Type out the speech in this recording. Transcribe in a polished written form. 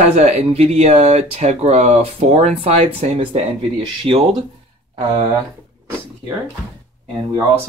Has a NVIDIA Tegra 4 inside, same as the NVIDIA Shield. Let's see here. And we are also